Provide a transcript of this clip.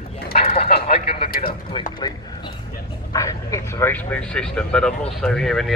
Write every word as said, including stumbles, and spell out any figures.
I can look it up quickly. It's a very smooth system, but I'm also here in the